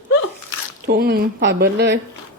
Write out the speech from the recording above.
ถุงหนึ่งถอดเบิดเลย